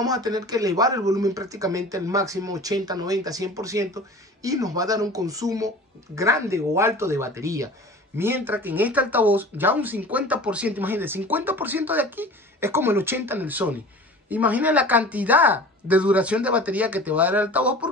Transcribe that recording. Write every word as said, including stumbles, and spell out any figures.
Vamos a tener que elevar el volumen prácticamente al máximo, ochenta, noventa, cien por ciento, y nos va a dar un consumo grande o alto de batería. Mientras que en este altavoz ya un cincuenta por ciento, imagínense, cincuenta por ciento de aquí es como el ochenta por ciento en el Sony. Imaginen la cantidad de duración de batería que te va a dar el altavoz.